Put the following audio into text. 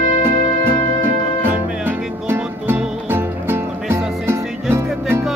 Encontrarme a alguien como tú, con esa sencillez que te